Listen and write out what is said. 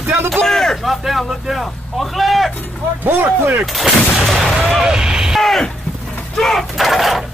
Down the clear! Drop down, look down. All clear! More clear! Drop!